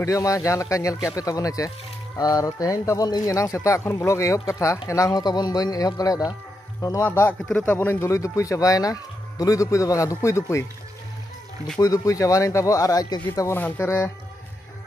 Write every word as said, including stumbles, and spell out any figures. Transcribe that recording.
Video मा जहाँ लेका नेल के आपे तबन चे और तेहेन तबन इन एनांग सेताग खन ब्लॉग एहब कथा एनांग हो तबन बइन एहब दाड़ेदा। तो नोवा दाग खातिर तबन इन दुलुई दुपुई चाबायना, दुलुई दुपुई दो बांगा दुपुई दुपुई दुपुई दुपुई चाबायना तबो। और आज के की तबन हानते रे।